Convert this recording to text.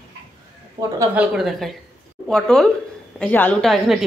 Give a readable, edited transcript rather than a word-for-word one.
পটলটা ভালো করে দেখায়। পটল, এই যে আলুটা এখানে।